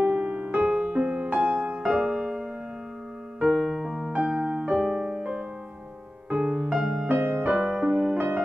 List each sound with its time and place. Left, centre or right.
0.0 s music: right
2.0 s music: centre
3.4 s music: centre
4.1 s music: right
7.1 s music: right